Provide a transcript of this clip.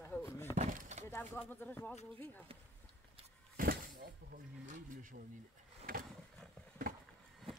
یه دم گاز مزرش واز بودی.